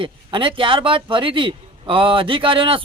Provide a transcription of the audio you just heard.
અને ત્યારબાદ ફરીથી અધિકારીઓના.